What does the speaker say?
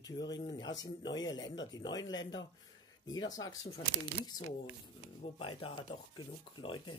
Thüringen, ja, sind neue Länder. Die neuen Länder, Niedersachsen verstehe ich nicht so, wobei da doch genug Leute.